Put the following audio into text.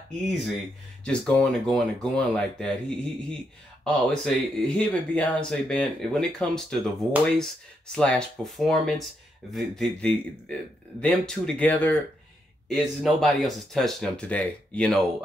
Easy just going and going and going like that. Oh, it's a him and Beyoncé, man. When it comes to the voice slash performance, them two together is nobody else has touched them today. You know,